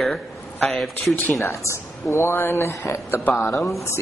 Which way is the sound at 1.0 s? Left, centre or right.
Left.